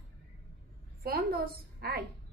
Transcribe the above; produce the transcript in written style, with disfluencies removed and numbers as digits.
Fondos hay.